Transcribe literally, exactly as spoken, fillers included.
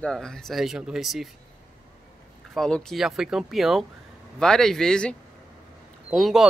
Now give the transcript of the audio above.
Dessa região do Recife. Falou que já foi campeão várias vezes com um goleiro.